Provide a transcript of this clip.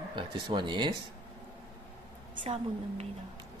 This one is 사분입니다.